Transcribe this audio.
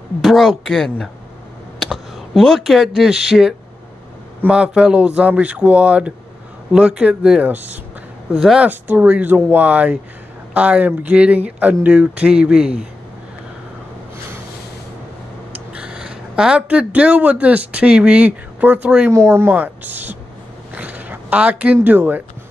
Broken. Look at this shit, my fellow Zombie Squad. Look at this. That's the reason why I am getting a new TV. I have to deal with this TV for 3 more months. I can do it.